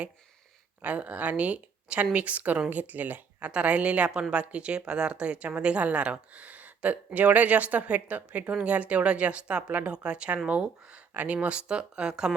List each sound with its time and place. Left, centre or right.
0.8 s a woman's voice: right
11.1 s speech: right
11.3 s a woman's voice: right